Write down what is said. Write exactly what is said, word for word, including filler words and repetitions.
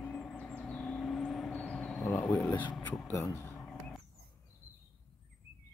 I like wait till this truck goes.